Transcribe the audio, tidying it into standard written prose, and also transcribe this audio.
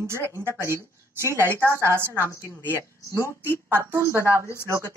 இன்று இந்த பதிவில் ஸ்ரீ லலிதா சஹஸ்ரநாமத்தினுடைய 119வது ஸ்லோகத்தை.